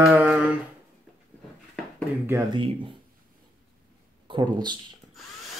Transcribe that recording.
You've got the cordless.